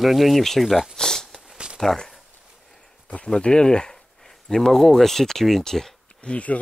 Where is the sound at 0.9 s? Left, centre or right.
Centre.